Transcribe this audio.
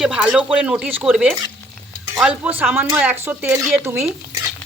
ভালো করে নোটিস করবে। অল্প সামান্য 100 তেল দিয়ে তুমি।